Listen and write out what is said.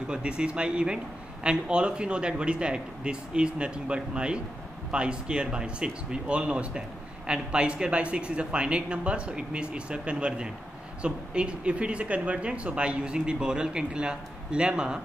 Because this is my event, and all of you know that what is that? This is nothing but my pi square by 6. We all know that. And pi square by 6 is a finite number, so it means it's a convergent. So if it is a convergent, so by using the Borel-Cantelli lemma,